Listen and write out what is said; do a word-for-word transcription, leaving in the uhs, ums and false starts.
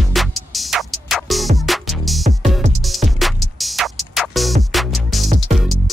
(no speech)